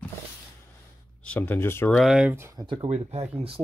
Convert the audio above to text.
Something just arrived. I took away the packing slip.